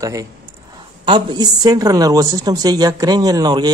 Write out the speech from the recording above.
है। अब इस central nervous system से या क्रेनियल नर्व।